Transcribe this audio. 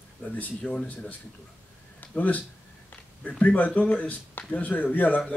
Las decisiones y la escritura. Entonces, prima de todo es, pienso, hoy día la